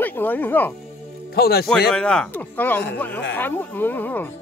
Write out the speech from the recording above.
Thau da se. Poi da. Ka lau poi, ka mu mu.